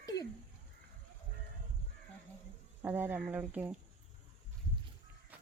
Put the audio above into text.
അതാരാ നമ്മളെ വിളിക്കുന്നത്?